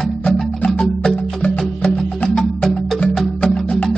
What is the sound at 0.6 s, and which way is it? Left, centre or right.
Music, centre.